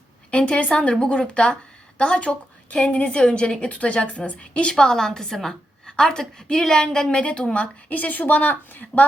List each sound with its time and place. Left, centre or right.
0.3 s a woman's voice: left
4.7 s a woman's voice: centre; by 9.0 s left